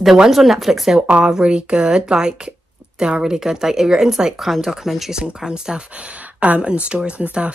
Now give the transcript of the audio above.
The ones on Netflix though are really good. Like, they are really good. Like, if you're into like crime documentaries and crime stuff, and stories and stuff.